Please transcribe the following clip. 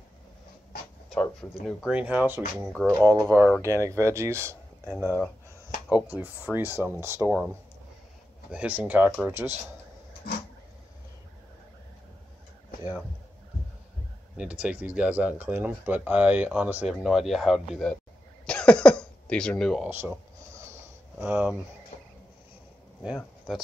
Tarp for the new greenhouse. We can grow all of our organic veggies and hopefully freeze some and store them. The hissing cockroaches. Yeah. Need to take these guys out and clean them, but I honestly have no idea how to do that. These are new also. Yeah, that's